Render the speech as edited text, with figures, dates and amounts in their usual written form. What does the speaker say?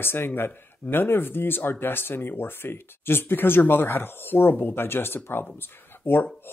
Saying that none of these are destiny or fate. Just because your mother had horrible digestive problems or